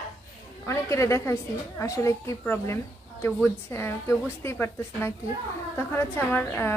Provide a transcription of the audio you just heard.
অনেকেরে দেখাইছি আসলে কি প্রবলেম, কেউ বুঝতেই পারতেছে না কি। তখন হচ্ছে আমার